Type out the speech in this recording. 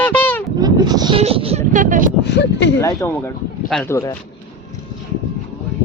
લાય તો વગાડું. ચાલ, તું વગાડ.